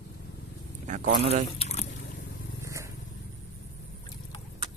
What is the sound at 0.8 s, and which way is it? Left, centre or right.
Speech, right.